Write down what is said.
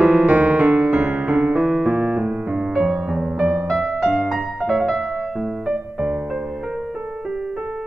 (no speech)